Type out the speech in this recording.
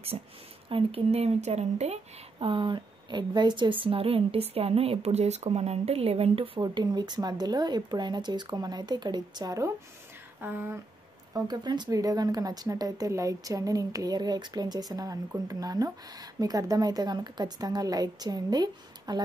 And కింద ఏమి ఇచ్చారంటే అడ్వైస్ చేస్తున్నారు, ఎన్టీ స్కాన్ ఎప్పుడు చేసుకోమని అంటే 11 to 14 weeks మధ్యలో ఎప్పుడైనా చేసుకోమని అయితే ఇక్కడ ఇచ్చారు. Okay friends, video కనుక నచ్చినట్టయితే లైక్ చేయండి. నేను క్లియర్గా ఎక్స్ప్లెయిన్ చేశానని అనుకుంటున్నాను. మీకు అర్థమైతే కనుక ఖచ్చితంగా లైక్ చేయండి. అలా.